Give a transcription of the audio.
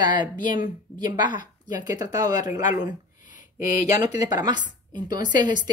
Bien, bien baja. Y aunque he tratado de arreglarlo, ya no tiene para más. Entonces,